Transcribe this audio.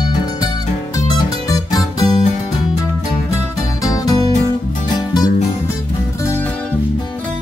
(no speech)